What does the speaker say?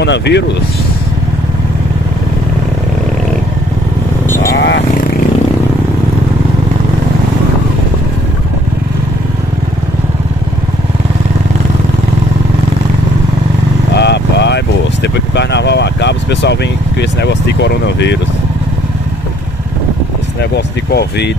Coronavírus. Ah. Rapaz, moço, depois que o carnaval acaba, os pessoal vem com esse negócio de coronavírus, esse negócio de Covid.